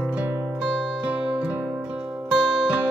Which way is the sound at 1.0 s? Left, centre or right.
Centre.